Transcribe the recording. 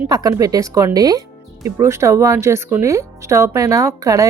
పక్కన పెట్టేసుకోండి. ఇప్పుడు స్టవ్ ఆన్ చేసుకుని స్టవ్ పైన ఒక కడాయి.